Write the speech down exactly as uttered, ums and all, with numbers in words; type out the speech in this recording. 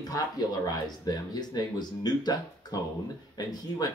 Popularized them. His name was Nuta Cohn, and he went